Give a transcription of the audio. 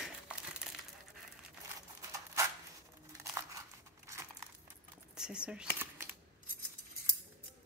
Scissors.